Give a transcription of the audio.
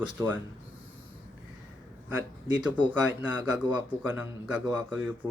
Magustuhan. At dito po, kahit na gagawa kayo po.